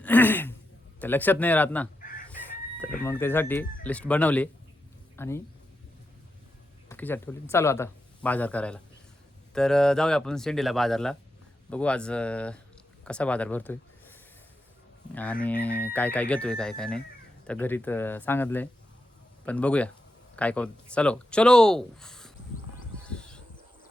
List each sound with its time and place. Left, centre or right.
0.0 s a sound: centre
0.9 s speech: centre
2.0 s chicken: left
3.0 s speech: centre
6.8 s speech: centre
23.0 s a sound: centre